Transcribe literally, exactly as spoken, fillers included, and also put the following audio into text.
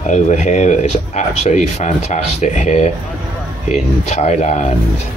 Over here, it is absolutely fantastic here in Thailand.